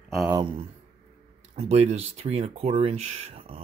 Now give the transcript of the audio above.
Blade is 3 1/4 inch.